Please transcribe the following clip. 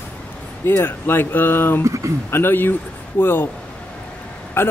Yeah, like I know you. Well, I know.